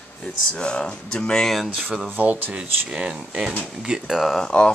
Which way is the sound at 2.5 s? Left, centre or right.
Centre.